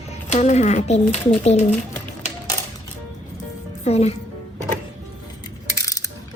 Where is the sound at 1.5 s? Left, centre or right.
Left.